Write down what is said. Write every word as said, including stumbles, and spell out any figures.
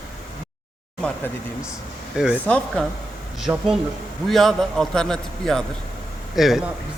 Marka dediğimiz. Evet. Safkan Japondur. Bu yağ da alternatif bir yağdır. Evet. Ama